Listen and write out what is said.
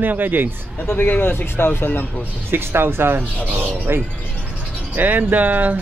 Ano yung kay James? Ito bigay ko 6,000 lang po. 6,000. Okay. And